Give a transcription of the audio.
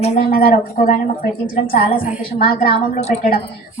MLA అన్న గారు ఒప్పుకోగానే మాకు పెట్టించడం చాలా సంతోషం. మా గ్రామంలో పెట్టడం.